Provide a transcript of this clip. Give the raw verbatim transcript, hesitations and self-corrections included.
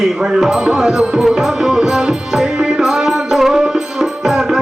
இவள் அவரும் புறமுதல் செய்தாலோ.